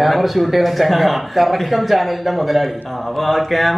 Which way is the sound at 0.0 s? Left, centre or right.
Centre.